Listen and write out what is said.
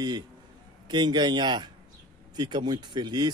Quem ganhar fica muito feliz.